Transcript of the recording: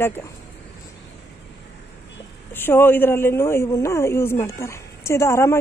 Show ಇದರಲ್ಲಿನೂ ಇವನ್ನ use ಮಾಡ್ತಾರೆ. So ಇದು ಆರಾಮಾಗಿ.